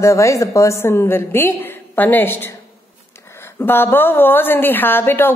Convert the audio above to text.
Otherwise, the person will be punished. Babur was in the habit of